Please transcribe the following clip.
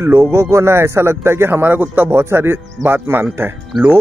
लोगों को ना ऐसा लगता है कि हमारा कुत्ता बहुत सारी बात मानता है। लोग।